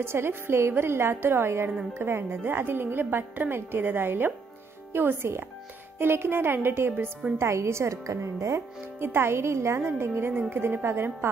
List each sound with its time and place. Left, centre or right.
0.0 s a woman's voice: right
9.0 s a woman's voice: right